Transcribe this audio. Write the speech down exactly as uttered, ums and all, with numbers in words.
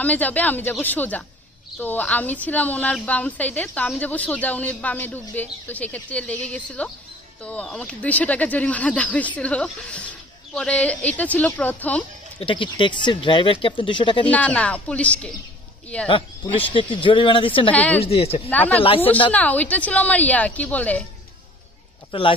বামে যাবে, আমি যাব সোজা। তো আমি ছিলাম ওনার বাম সাইডে, তো আমি যাব সোজা, উনি বামে ঢুকবে, তো সেক্ষেত্রে লেগে গেছিল। তো আমাকে দুইশো টাকা জরিমানা দেওয়া হয়েছিল। পরে এটা ছিল প্রথম। এটা কি ট্যাক্সির ড্রাইভারকে আপনি দুইশো টাকা দিয়েছেন? না না, পুলিশকে। ইয়া হ্যাঁ, পুলিশকে কি জরিমানা দিচ্ছেন নাকি ঘুষ দিয়েছে? না না, ঘুষ না, ওইটা ছিল আমার ইয়া কি বলে আপনার।